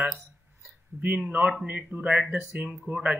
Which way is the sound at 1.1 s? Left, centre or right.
Centre.